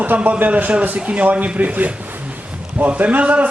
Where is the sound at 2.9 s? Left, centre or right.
Right.